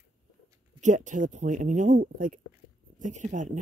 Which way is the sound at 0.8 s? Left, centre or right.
Right.